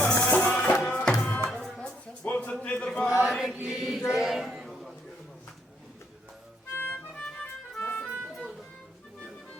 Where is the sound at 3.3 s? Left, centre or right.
Centre.